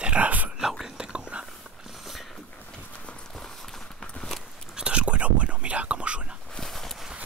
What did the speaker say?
De Ralph Lauren tengo una. Esto es cuero bueno, mira cómo suena.